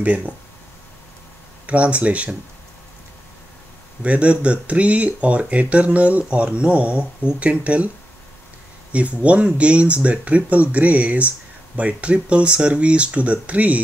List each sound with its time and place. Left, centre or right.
0.0 s speech: right
1.7 s speech: right
4.0 s speech: right
8.9 s speech: right